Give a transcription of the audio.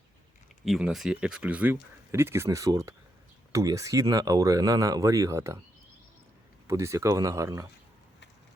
І в нас є ексклюзив, рідкісний сорт туя східна Ауреа Нана Варігата. Подивіться, яка вона гарна.